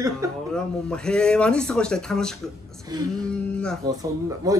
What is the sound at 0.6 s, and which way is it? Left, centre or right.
Speech, centre.